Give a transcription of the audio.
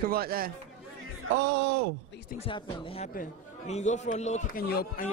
Right there. Oh! These things happen. They happen. When you go for a low kick and your